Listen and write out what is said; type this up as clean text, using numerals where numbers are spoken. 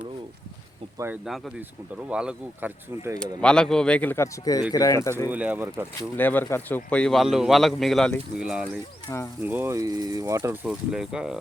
35 దాకా తీసుకుంటారు. వాళ్ళకు ఖర్చు ఉంటాయి కదా. వాళ్ళకు వెహికల్ ఖర్చు, కిరాయి ఉంటుంది, లేబర్ ఖర్చు. లేబర్ ఖర్చు పోయి వాళ్ళకు మిగిలాలి. మిగిలాలి. ఇంకో ఈ వాటర్ సోర్స్ లేక.